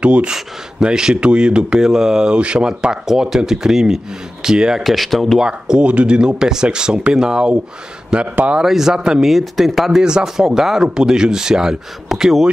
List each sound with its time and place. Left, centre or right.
0.0 s speech: right
4.8 s speech: centre
5.4 s speech: centre